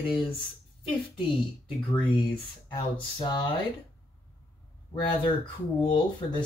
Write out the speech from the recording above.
It is 50 degrees outside. Rather cool for this